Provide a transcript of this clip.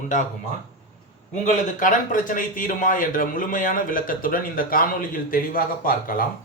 உண்டாகுமா? உங்களது கடன் பிரச்சனை தீருமா என்ற முழுமையான விளக்கத்துடன் இந்த காணொலியில் தெளிவாக பார்க்கலாம்.